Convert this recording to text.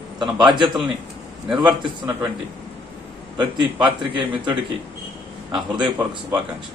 తన బాధ్యతల్ని నిర్వర్తిస్తున్నటువంటి ప్రతి పాత్రికేయ మిత్రుడికి నా హృదయపూర్వక శుభాకాంక్షలు.